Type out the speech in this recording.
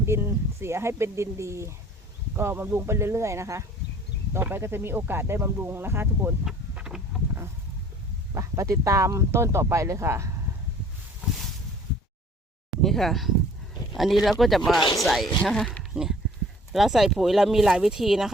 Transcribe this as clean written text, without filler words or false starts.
ดินเสียให้เป็นดินดี ก็บำรุงไปเรื่อยๆนะคะ ต่อไปก็จะมีโอกาสได้บำรุงนะคะ ทุกคน ไปติดตามต้นต่อไปเลยค่ะ นี่ค่ะ อันนี้เราก็จะมาใส่นะคะ เนี่ย เราใส่ปุ๋ยเรามีหลายวิธีนะคะ